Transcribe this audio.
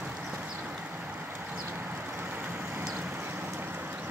(no speech)